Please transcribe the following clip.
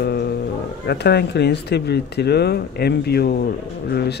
Lateral ankle instability를 MBO를.